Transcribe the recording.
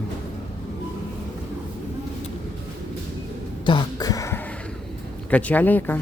Так. Качеля яка?